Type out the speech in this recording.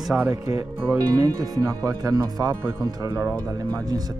Pensare che probabilmente fino a qualche anno fa, poi controllerò dalle immagini.